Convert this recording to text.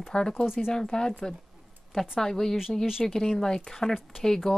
Particles, these aren't bad, but that's not what usually you're getting like 100k gold.